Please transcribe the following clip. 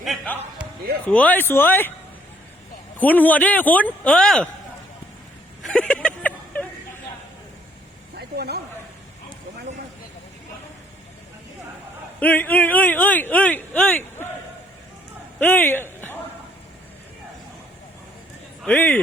สวย สวย คุณหัวดิ คุณ เออ สายตัวน้อง ลงมา ลงมา เอ้ย เอ้ย เอ้ย เอ้ย เอ้ย เอ้ย เอ้ย เอ้ย